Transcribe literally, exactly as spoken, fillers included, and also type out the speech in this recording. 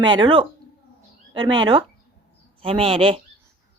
แม่ดูลูก เอิ้นแม่ดู ใช้แม่เด้.